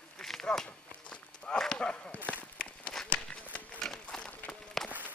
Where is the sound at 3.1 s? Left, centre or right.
Left.